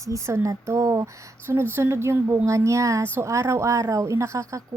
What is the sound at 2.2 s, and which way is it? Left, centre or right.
A woman's voice, right.